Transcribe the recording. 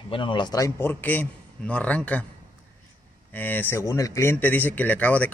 Bueno, nos las traen porque no arranca. Según el cliente dice que le acaba de